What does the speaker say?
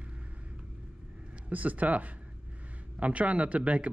This is tough. I'm trying not to make a